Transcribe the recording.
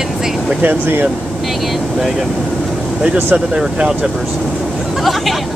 Mackenzie and Megan. Megan. They just said that they were cow tippers. Okay.